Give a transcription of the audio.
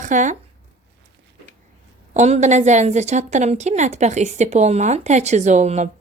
Onu da nəzərinizə çatdırım ki, mətbəx istipolla təchiz olunub.